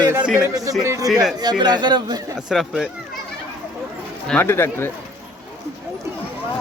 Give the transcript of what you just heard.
Seenu Seenu Seenu Ashraf Mattu doctor.